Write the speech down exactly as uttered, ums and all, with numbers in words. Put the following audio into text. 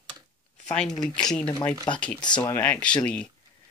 Finally cleaned my bucket, so I'm actually